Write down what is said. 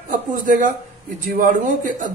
अब पूछ देगा कि जीवाणुओं के